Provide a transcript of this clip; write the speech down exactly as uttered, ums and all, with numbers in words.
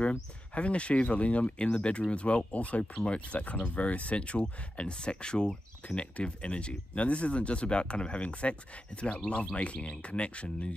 Having a Shiva Lingam in the bedroom as well also promotes that kind of very sensual and sexual connective energy. Now, this isn't just about kind of having sex, it's about lovemaking and connection.